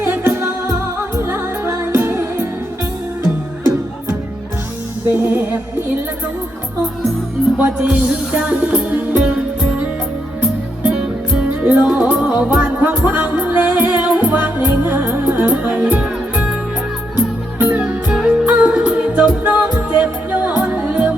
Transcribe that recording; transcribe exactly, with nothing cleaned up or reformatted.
กันลอยลาไกล แบบนี้ละน้องคงบ่จริงใจ ลอวานความหวังแล้ววางง่ายๆอ้ายจบน้องเจ็บย้อนลืม